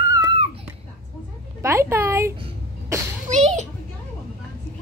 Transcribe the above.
Bye-bye. Please.